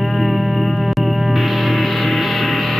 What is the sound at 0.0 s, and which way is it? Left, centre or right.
Music, centre.